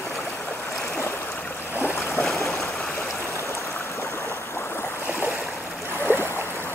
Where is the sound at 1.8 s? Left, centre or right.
Left.